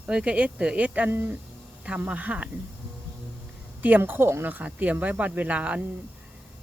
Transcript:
เอ้ยก็เอ็ดเตอเอ็ดอันทำอาหาร เตรียมของเนาะค่ะ เตรียมไว้บัดเวลาอัน